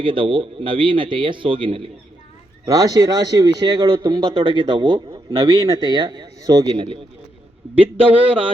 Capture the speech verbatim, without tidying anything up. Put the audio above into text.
ತೊಡಗಿದವು ನವೀನತೆಯ ಸೋಗಿನಲ್ಲಿ. ರಾಶಿ ರಾಶಿ ವಿಷಯಗಳು ತುಂಬತೊಡಗಿದವು ನವೀನತೆಯ ಸೋಗಿನಲ್ಲಿ. ಬಿದ್ದವು.